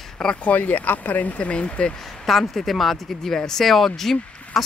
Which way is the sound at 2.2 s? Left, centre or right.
Centre.